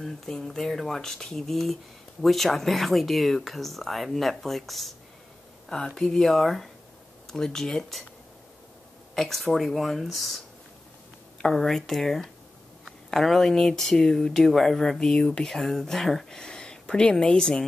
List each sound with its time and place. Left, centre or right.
0.0 s speech: centre
5.7 s speech: centre
9.1 s speech: centre
11.5 s speech: centre